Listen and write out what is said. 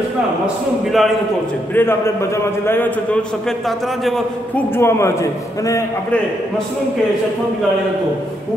Mushroom બિલાડીનો તોડ છે. Bread આપણે બજારમાંથી લાવ્યા છે તો સફેદ તાતરા જેવો ફૂગ જોવા મળે છે અને આપણે મશરૂમ કહીએ છીએ અથવા બિલાડીનો તોડ.